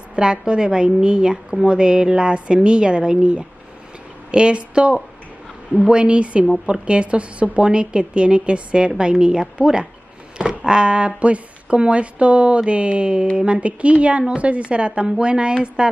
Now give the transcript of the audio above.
Extracto de vainilla, como de la semilla de vainilla. Esto buenísimo, porque esto se supone que tiene que ser vainilla pura. Pues como esto de mantequilla, no sé si será tan buena esta.